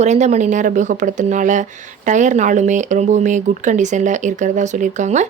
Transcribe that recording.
குறைந்த மணி நேரம் உபயோகப்படுத்துனால டயர் நாளுமே ரொம்பவுமே குட் கண்டிஷனில் இருக்கிறதா சொல்லியிருக்காங்க.